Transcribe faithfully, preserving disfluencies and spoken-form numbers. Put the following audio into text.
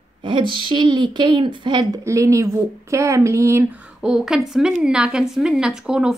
هاد الشيء اللي كاين في هاد les niveaux كاملين، وكنتمنى كنتمنى تكونوا.